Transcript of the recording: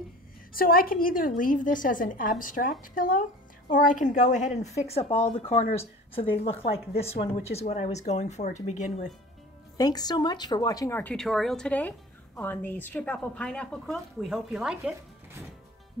So I can either leave this as an abstract pillow, or I can go ahead and fix up all the corners so they look like this one, which is what I was going for to begin with. Thanks so much for watching our tutorial today on the Strip Apple Pineapple Quilt. We hope you like it.